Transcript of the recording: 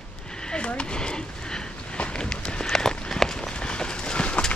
Hey, buddy.